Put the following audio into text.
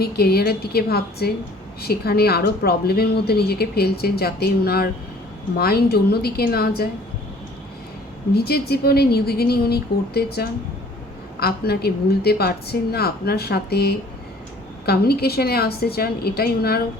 কেরিয়ারের দিকে ভাবছেন, সেখানে আরও প্রবলেমের মধ্যে নিজেকে ফেলছেন যাতে ওনার মাইন্ড অন্যদিকে না যায়। নিজের জীবনে নিউ বিগিনিং উনি করতে চান, আপনাকে ভুলতে পারছেন না, আপনার সাথে কমিউনিকেশনে আসতে চান, এটাই ওনার।